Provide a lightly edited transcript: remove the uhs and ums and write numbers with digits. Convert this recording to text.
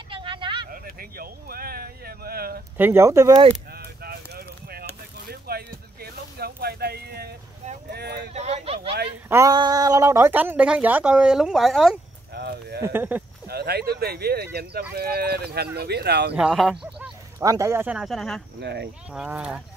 Ở đây Thiện Vũ mà. Thiện Vũ TV. Trời ơi, đụng mẹ hôm nay con clip quay kia lúng không quay đây, quay. À, lâu lâu đổi cánh để khán giả coi lúng vậy ớn. Thấy tướng đi biết nhìn trong truyền hình rồi biết rồi. Dạ. Anh chạy ra xe nào, xe này ha? Này. À.